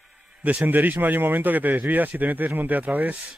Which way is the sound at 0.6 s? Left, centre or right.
Right.